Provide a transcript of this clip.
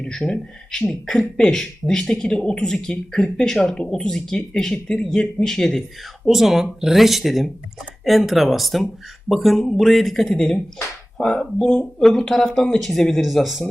Düşünün. Şimdi 45, dıştaki de 32, 45 artı 32 eşittir 77. O zaman rec dedim. Enter'a bastım. Bakın, buraya dikkat edelim. Ha, bunu öbür taraftan da çizebiliriz aslında.